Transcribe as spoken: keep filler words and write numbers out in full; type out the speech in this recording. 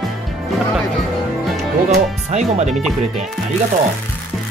動画を最後まで見てくれてありがとう。